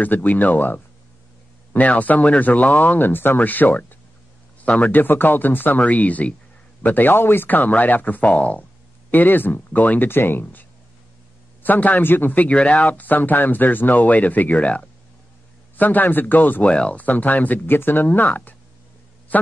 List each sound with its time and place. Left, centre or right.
0.0 s speech: left
16.6 s speech: centre